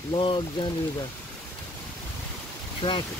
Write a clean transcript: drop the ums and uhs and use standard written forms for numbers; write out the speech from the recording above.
logs under the tractor.